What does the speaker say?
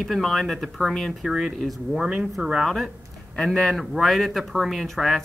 Keep in mind that the Permian period is warming throughout it, and then right at the Permian-Triassic